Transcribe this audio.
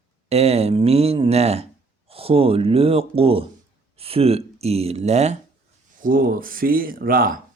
Emine, huluku, süile, gufira.